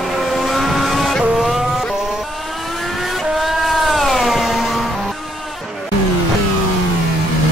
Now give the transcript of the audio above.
(no speech)